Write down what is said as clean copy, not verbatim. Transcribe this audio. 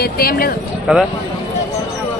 ఏం లేదు. కదా.